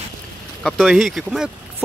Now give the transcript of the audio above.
Capitão Henrique, como é que